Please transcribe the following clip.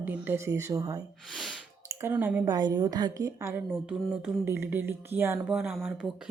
দিনটা শেষও হয়। কারণ আমি বাইরেও থাকি, আর নতুন নতুন ডেলি ডেলি কী আনবো, আর আমার পক্ষে।